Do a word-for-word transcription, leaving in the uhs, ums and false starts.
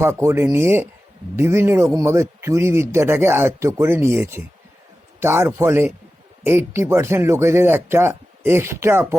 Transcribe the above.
করে নিয়ে বিভিন্ন রকমভাবে চুরি বিদ্যাটাকে আয়ত্ত করে নিয়েছে। তার ফলে এইট্টি পার্সেন্ট লোকেদের একটা এক্সট্রা।